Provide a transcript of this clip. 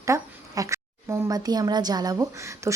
এক মোমবাতি আমরা জ্বালাবো। তো।